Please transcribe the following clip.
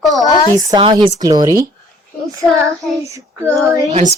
He saw his glory He saw his glory. And.